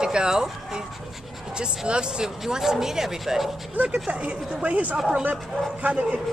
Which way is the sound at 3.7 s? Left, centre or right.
Right.